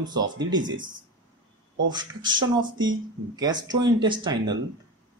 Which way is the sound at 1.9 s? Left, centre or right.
Centre.